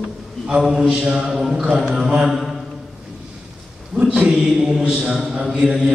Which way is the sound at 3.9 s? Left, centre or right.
Centre.